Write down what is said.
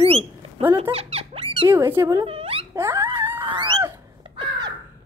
बोलो त पिउ, ऐसे बोलो।